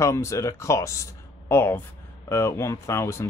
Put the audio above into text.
Comes at a cost of 1,000.